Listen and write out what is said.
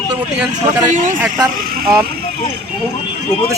অন্তর্বর্তীকালীন সরকারের একটা উপদেষ্টা।